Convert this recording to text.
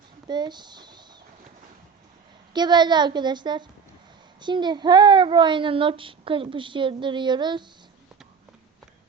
5. Geberdi arkadaşlar. Şimdi Herobrine'ı notch kapıştırıyoruz.